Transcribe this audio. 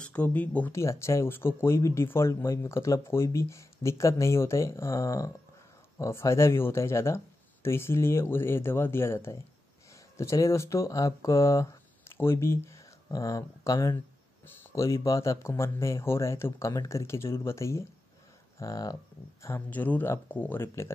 उसको भी बहुत ही अच्छा है, उसको कोई भी डिफ़ॉल्ट मतलब कोई भी दिक्कत नहीं होता है, फ़ायदा भी होता है ज़्यादा, तो इसीलिए ये दवा दिया जाता है। तो चलिए दोस्तों, आपका कोई भी कमेंट, कोई भी बात आपको मन में हो रहा है तो कमेंट करके ज़रूर बताइए, हम ज़रूर आपको रिप्लाई करेंगे।